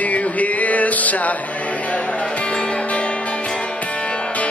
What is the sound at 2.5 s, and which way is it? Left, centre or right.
Music, left.